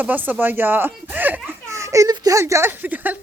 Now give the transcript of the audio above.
Sabah sabah ya. Elif gel gel gel.